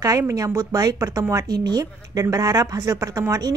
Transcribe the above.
Menyambut baik pertemuan ini dan berharap hasil pertemuan ini.